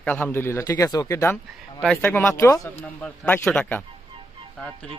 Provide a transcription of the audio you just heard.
আলহামদুলিল্লাহ, ঠিক আছে, ওকে ডান। প্রাইস থাকবে মাত্র 2200 টাকা। তাড়াতাড়ি।